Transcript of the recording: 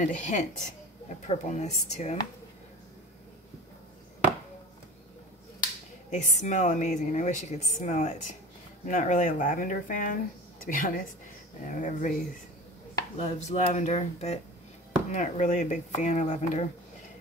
A hint of purpleness to them. They smell amazing. I wish you could smell it. I'm not really a lavender fan, to be honest. I know everybody loves lavender, but I'm not really a big fan of lavender.